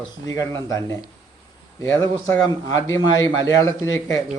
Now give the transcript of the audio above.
പ്രസിദ്ധീകരണം തന്നെ. വേദപുസ്തകം ആദ്യമായി മലയാളത്തിലേക്ക്.